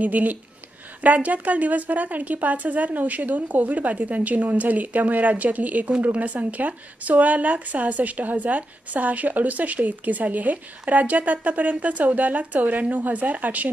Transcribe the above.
दिली. राज्यात काल दिवसभरात आणखी 5,902 कोविड बाधितांची नोंद झाली. त्यामुळे राज्यातली एकूण रुग्णसंख्या 16,66,668 इतकी झाली आहे. राज्यात आतापर्यंत 14,94,800.